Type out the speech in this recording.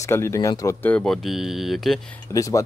Sekali dengan throttle body. Okey. Jadi sebab